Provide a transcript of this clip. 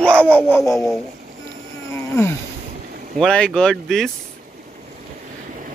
Wow. What I got this?